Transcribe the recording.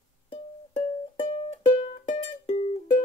(no speech)